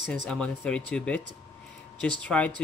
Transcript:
Since I'm on a 32-bit, just try to